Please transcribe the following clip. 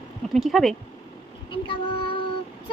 তুমি কি খাবে? আমি খাবো।